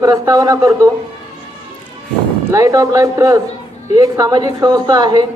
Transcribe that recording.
प्रस्तावना करतो. Light of life trust ही एक सामाजिक संस्था आहे.